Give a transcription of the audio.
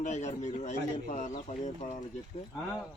గారు మీరు 5,000 పదాలు 10,000 పదాలు చెప్తే.